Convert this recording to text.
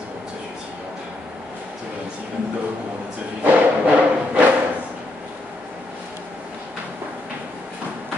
我们这学期要谈。这个人是一个德国的哲学家。